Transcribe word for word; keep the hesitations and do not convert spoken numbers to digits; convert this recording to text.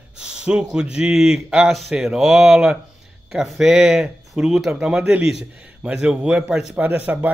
Suco de acerola, café, fruta, tá uma delícia. Mas eu vou é participar dessa